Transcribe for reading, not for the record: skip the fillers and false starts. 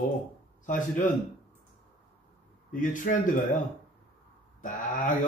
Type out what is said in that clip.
사실은 이게 트렌드가요. 딱.